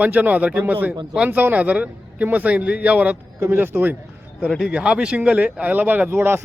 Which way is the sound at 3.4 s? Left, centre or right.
Right.